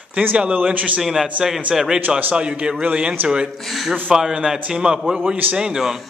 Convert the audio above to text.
Things got a little interesting in that second set. Rachel, I saw you get really into it. You're firing that team up. What were you saying to them?